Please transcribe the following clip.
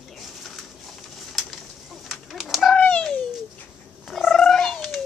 Here. Oh, what is that? What is that?